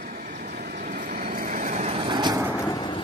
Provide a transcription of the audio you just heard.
(no speech)